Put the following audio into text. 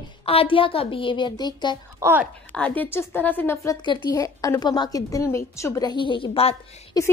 आध्या का बिहेवियर देखकर और आध्या जिस तरह से नफरत करती है, अनुपमा के दिल में चुभ रही है ये बात।